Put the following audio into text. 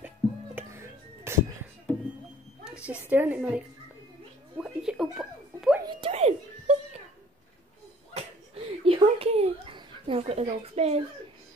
It's just staring at me like, what are you doing? You okay? Now I've got the dog's bed.